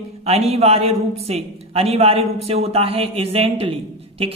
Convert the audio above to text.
अनिवार्य रूप से, अनिवार्य रूप से होता है एजेंटली, ठीक।